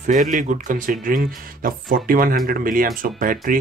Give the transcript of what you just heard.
Fairly good considering the 4100 milliamps of battery.